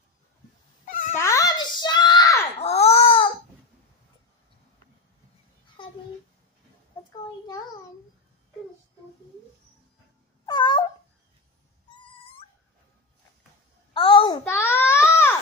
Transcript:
Stop, Sean! Oh! Honey, what's going on? Oh! Oh! Stop!